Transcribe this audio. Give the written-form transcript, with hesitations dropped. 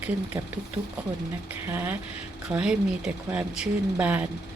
ขึ้นกับทุกๆคนนะคะ ขอให้มีแต่ความชื่นบาน